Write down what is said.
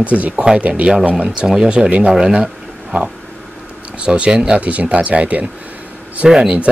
自己快一点鲤跃龙门，成为优秀的领导人呢？好，首先要提醒大家一点，虽然你在